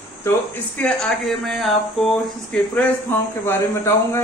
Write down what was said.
तो इसके आगे मैं आपको इसके प्रवेश फॉर्म के बारे में बताऊंगा।